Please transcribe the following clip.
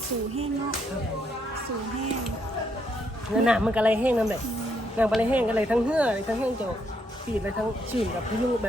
สู้แฮงเนาะ สู้แฮง แล้วน้ำมันก็ไหลแฮงนำแหละ น้ำก็ไหลแฮง ก็ไหลทั้งเหื่อ ไหลทั้งแฮงเจ้า ปีดไหลทั้งคลื่นกับพายุแบ